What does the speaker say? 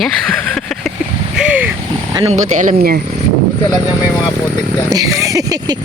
Anong buti alam niya? Buti alam niya may mga putik dyan.